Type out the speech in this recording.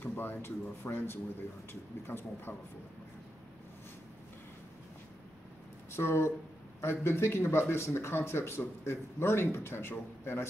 Combined to our friends and where they are too. It becomes more powerful that way. So I've been thinking about this in the concepts of learning potential, and I